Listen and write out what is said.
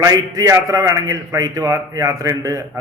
Flight യാത്ര വേണമെങ്കിൽ flight യാത്രയുണ്ട്.